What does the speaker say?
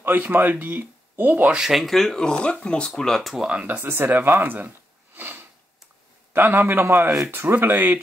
Euch mal die Oberschenkel-Rückmuskulatur an. Das ist ja der Wahnsinn. Dann haben wir nochmal Triple H.